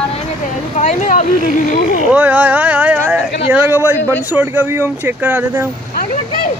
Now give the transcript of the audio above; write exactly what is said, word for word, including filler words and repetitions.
ओए आए आए आए आए, ये देखो भाई बंस रोड का भी हम चेक करा देते हैं। आग लग गई।